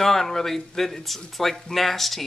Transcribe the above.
Gone really, that it's like nasty.